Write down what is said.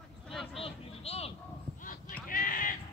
Raus, raus, raus!